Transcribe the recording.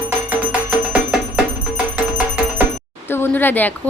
তো বন্ধুরা দেখো,